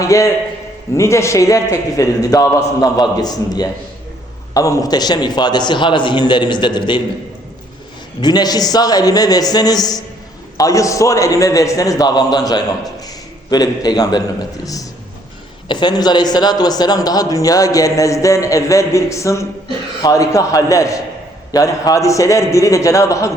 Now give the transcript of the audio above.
Nice şeyler teklif edildi davasından vazgeçsin diye. Ama muhteşem ifadesi hala zihinlerimizdedir, değil mi? Güneşi sağ elime verseniz, ayı sol elime verseniz davamdan caymam diyor. Böyle bir peygamberin ümmetiyiz. Efendimiz Aleyhisselatü Vesselam daha dünyaya gelmezden evvel bir kısım harika haller, yani hadiseler diliyle Cenab-ı Hak